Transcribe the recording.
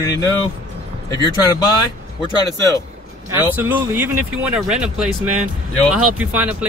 Know, if you're trying to buy, we're trying to sell. Yep. Absolutely. Even if you want to rent a place, man, I'll help you find a place.